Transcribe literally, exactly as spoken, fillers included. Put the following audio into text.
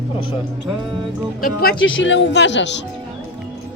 Proszę. To płacisz, ile uważasz.